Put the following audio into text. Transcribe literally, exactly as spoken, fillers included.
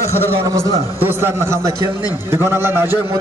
Qadrdonimizni, do'stlarni hamda kelinning dugonalarini ajoyib.